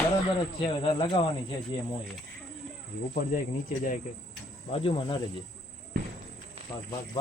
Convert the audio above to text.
બરાબર જ છે, હવે તારે લગાવવાની છે જે મોય એ. ઉપર જાય કે નીચે જાય કે બાજુમાં ન રહેજે. ભાગ ભાગ.